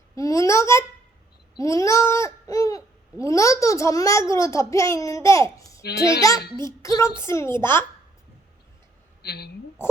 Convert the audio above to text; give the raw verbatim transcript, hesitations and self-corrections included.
문어가 문어 음, 문어도 점막으로 덮여 있는데 둘 다 미끄럽습니다. 음.